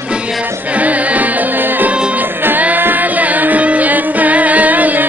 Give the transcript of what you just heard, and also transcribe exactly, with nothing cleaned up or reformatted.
يا خالة يا خالة يا خالة.